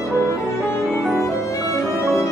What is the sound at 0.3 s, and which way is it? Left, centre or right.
Music, left.